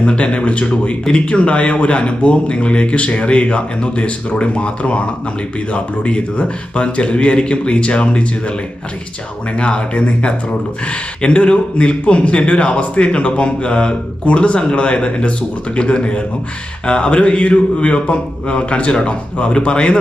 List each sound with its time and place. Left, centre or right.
0.0 s speech: left
9.6 s speech: left